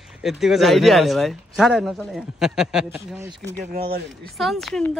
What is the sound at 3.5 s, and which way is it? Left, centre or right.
Speech, right.